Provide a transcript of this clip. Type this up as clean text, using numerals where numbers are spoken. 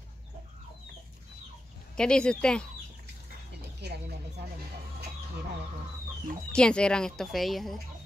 ¿Qué dice usted? ¿Quién serán estos feos?